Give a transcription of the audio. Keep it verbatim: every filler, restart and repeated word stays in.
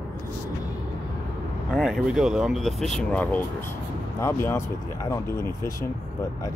All right, here we go. Onto the fishing rod holders. Now, I'll be honest with you, I don't do any fishing, but I